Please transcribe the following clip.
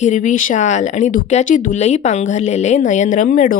हिरवी शाल आणि धुक्याची दुलई पांघरलेले नयनरम्य.